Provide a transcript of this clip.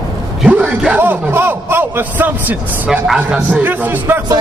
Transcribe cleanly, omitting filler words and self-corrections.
You ain't got Oh, assumptions. Like I said, disrespectful.